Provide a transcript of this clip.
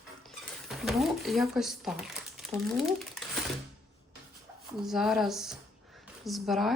Ну, якось так. Тому зараз збираю.